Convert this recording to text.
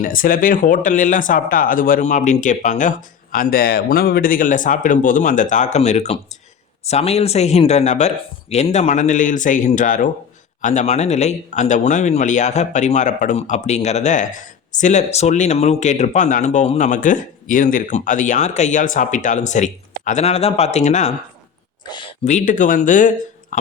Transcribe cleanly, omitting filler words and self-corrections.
சில பேர் ஹோட்டல்லாம் சாப்பிட்டா அது வருமா அப்படின்னு கேட்பாங்க. அந்த உணவு விடுதிகளில் சாப்பிடும் போதும் அந்த தாக்கம் இருக்கும். சமையல் செய்கின்ற நபர் எந்த மனநிலையில் செய்கின்றாரோ அந்த மனநிலை அந்த உணவின் வழியாக பரிமாறப்படும் அப்படிங்கிறத சிலர் சொல்லி நம்மளும் கேட்டிருப்போம். அந்த அனுபவமும் நமக்கு இருந்திருக்கும். அது யார் கையால் சாப்பிட்டாலும் சரி. அதனால தான் பார்த்தீங்கன்னா வீட்டுக்கு வந்து.